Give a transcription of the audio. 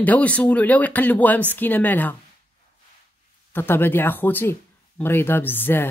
عندها ويسولوا عليها ويقلبوها مسكينه مالها. طاطا بديعه خوتي مريضه بزاف.